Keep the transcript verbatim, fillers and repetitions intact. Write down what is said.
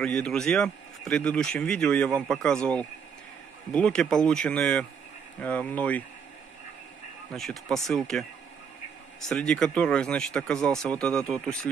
Дорогие друзья, в предыдущем видео я вам показывал блоки, полученные э, мной, значит, в посылке, среди которых, значит, оказался вот этот вот усилитель.